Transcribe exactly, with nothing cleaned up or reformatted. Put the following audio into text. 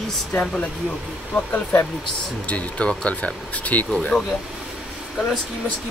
Stamp लगी होगी, तवक्कल fabrics. जी जी तवक्कल fabrics, ठीक हो गया। हो गया। कलर स्कीम इसकी।